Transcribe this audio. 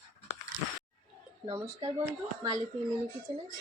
নমস্কার বন্ধু, মালতী মিনি কিচেনে।